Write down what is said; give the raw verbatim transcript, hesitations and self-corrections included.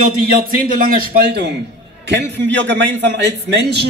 Die jahrzehntelange Spaltung. Kämpfen wir gemeinsam als Menschen.